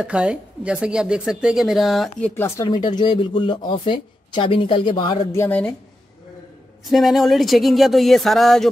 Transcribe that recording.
रखा है। जैसा कि आप देख सकते हैं कि मेरा ये क्लस्टर मीटर जो है बिल्कुल ऑफ है, चाबी निकाल के बाहर रख दिया मैंने। इसमें मैंने ऑलरेडी चेकिंग किया तो ये सारा जो